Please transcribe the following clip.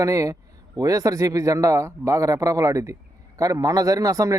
కానీ వైఎస్ఆర్సీపీ జెండా బాగా రెపరెపలాడింది. కానీ మొన్న జరిగిన అసెంబ్లీ.